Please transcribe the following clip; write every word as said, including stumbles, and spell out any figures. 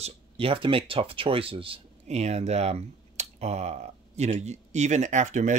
You have to make tough choices, and um, uh, you know, you, even after measuring.